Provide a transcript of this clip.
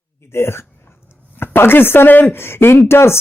পাকিস্তানের ইন্টার